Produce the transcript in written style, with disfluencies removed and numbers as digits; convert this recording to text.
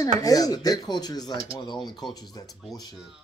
Yeah, but their culture is like one of the only cultures that's bullshit.